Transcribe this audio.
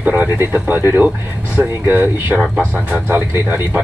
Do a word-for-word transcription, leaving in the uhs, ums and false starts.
Berada di tempat duduk sehingga isyarat pasangkan tali keledar.